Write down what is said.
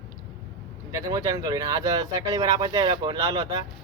त्याच्यामुळे चॅनल चालू आहे. आज सकाळी बरं आपण त्याला फोन लावला होता.